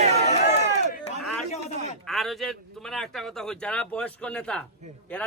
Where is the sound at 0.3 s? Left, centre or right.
Left.